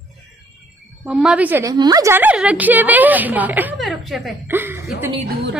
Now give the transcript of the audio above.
मम्मा भी चले, मम्मा जाना रिक्शे पे। दिमाग खराब है रिक्शे पे इतनी दूर।